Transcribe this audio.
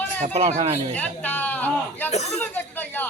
செப்பலாம் விட்டானா நீ? கேட்டா என் குடும்பம் கட்டுடும் ஐயா.